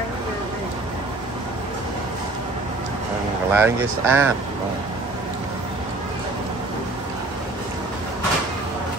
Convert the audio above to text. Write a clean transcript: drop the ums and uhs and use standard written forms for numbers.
កន្លែងគេស្អាតបាទ។